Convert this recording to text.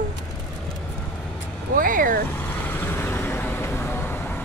Where?